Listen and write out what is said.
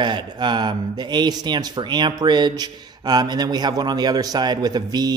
The A stands for amperage, and then we have one on the other side with a V.